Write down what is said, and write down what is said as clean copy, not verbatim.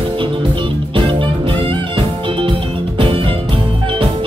(no speech)